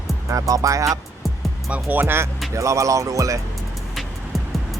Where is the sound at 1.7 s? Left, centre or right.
Right.